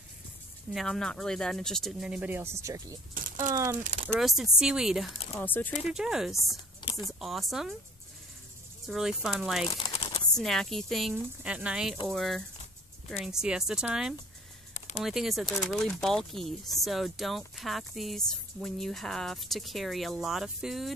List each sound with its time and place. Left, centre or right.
0.7 s speech: centre
3.2 s a sound: right
3.4 s speech: centre
3.8 s speech: right
4.2 s speech: centre
5.9 s speech: centre
6.8 s a sound: centre
7.1 s speech: centre
8.8 s speech: centre
9.7 s a sound: left
10.3 s speech: centre